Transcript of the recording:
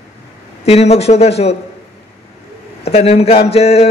तिने मग शोधाशोध. आता नेमकं आमचे.